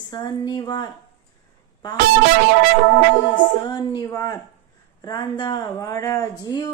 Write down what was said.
सण निवार, पाहुणे सण निवार, रांधा वाढा जीव.